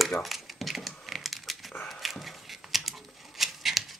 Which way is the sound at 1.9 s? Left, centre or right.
Centre.